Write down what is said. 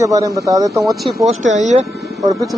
के बारे में बता देता हूँ। अच्छी पोस्टें आई है और पिछले।